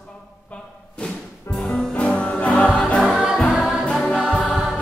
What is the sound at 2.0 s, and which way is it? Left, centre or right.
Music, left.